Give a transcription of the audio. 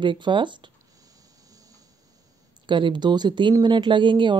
Breakfast. करीब 2 से 3 minute लगेंगे। और।